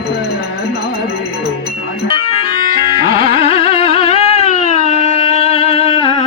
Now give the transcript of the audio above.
(no speech)